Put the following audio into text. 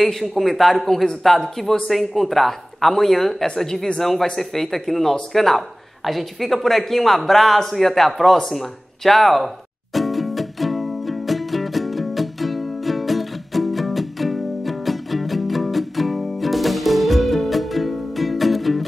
Deixe um comentário com o resultado que você encontrar. Amanhã essa divisão vai ser feita aqui no nosso canal. A gente fica por aqui, um abraço e até a próxima. Tchau!